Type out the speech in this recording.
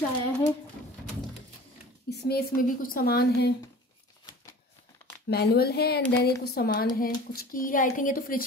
आया है इसमें भी कुछ सामान है, मैनुअल है एंड then ये कुछ सामान है, कुछ की है। I think ये तो फ्रिज।